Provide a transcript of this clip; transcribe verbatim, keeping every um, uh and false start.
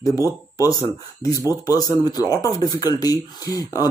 They both person, these both person with lot of difficulty, uh,